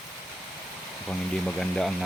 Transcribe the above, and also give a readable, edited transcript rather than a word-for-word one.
Mukhang hindi maganda ang